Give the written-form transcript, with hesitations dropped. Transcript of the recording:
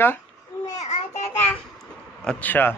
अच्छा।